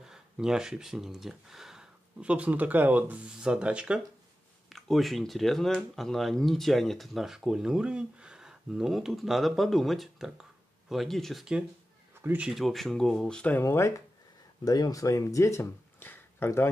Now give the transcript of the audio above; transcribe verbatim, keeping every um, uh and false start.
Не ошибся нигде. Ну, собственно, такая вот задачка. Очень интересная. Она не тянет на школьный уровень. Но тут надо подумать так логически. Включить, в общем, голову. Ставим лайк. Даем своим детям, когда